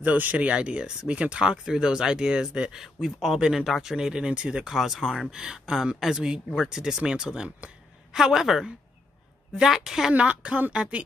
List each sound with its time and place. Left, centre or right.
0.0 s speech: right; by 4.7 s centre
4.7 s speech: centre
10.1 s a woman's voice: right